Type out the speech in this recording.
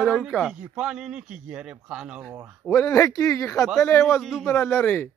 وکړه. پانې نه کېږي عرب خانه وروره. ولې نه کېږي؟ ختلی اوس دومره لرې.